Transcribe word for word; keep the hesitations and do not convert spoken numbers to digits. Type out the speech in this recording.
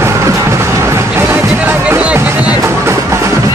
Kene lagi, kene lagi, kene lagi, kene lagi.